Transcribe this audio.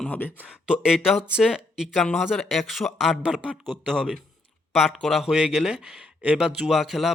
হবে। তো এটা হচ্ছে 51,108 বার পাঠ করতে হবে। পাঠ করা হয়ে গেলে এবার জুয়া খেলা।